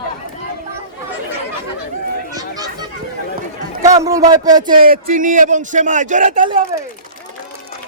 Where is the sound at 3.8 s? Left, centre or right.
Centre.